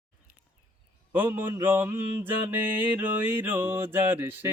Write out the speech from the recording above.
ও মন রমজানের ওই রোজার।